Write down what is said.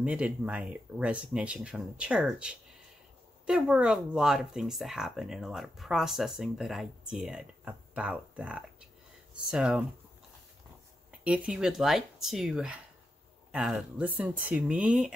Submitted my resignation from the church, there were a lot of things that happened and a lot of processing that I did about that. So if you would like to listen to me